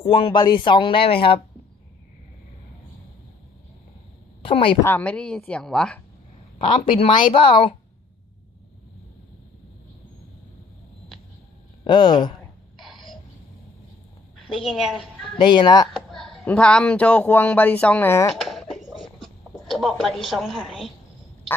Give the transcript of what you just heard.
ควงบาริซองได้ไหมครับ ทำไมพามไม่ได้ยินเสียงวะ พามปิดไมค์เปล่า เออ ได้ยินยัง ได้ยินละคุณพามโชว์ควงบาริซองหนะฮะ ก็บอกบาดีซองหาย